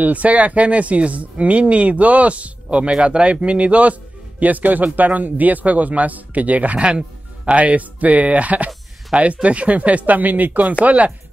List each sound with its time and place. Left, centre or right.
0.0 s a man's voice: right